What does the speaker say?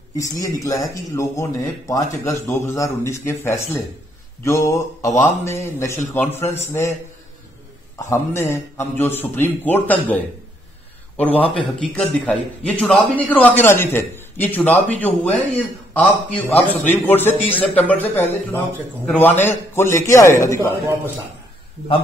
इसलिए निकला है कि लोगों ने 5 अगस्त 2019 के फैसले जो अवाम ने, नेशनल कॉन्फ्रेंस ने, हम जो सुप्रीम कोर्ट तक गए और वहां पे हकीकत दिखाई। ये चुनाव भी नहीं करवा के राजी थे। ये चुनाव भी जो हुए हैं, ये आप सुप्रीम कोर्ट से 30 सितंबर से पहले चुनाव करवाने को लेके आए अधिकार। वापस आना। हम।